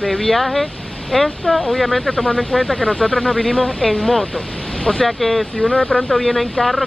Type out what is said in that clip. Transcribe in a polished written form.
De viaje. Esto obviamente tomando en cuenta que nosotros nos vinimos en moto. O sea que si uno de pronto viene en carro,